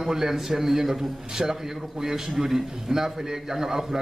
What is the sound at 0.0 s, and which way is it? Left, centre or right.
A man's voice, centre.